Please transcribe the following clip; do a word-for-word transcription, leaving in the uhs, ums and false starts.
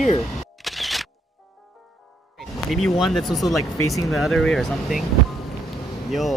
Here. Maybe one that's also like facing the other way or something. Yo.